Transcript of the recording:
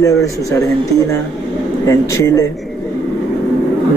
Versus Argentina en Chile.